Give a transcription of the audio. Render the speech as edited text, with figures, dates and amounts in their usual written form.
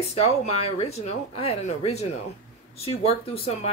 Stole my original. I had an original. She worked through somebody.